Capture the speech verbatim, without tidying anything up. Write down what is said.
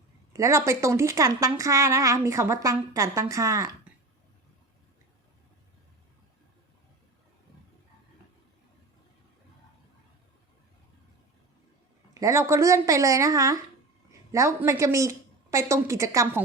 แล้วเราไปตรงที่การตั้งค่านะคะ มีคำว่าตั้งการตั้งค่า แล้วเราก็เลื่อนไปเลยนะคะ แล้วมันจะมีไปตรงกิจกรรมของ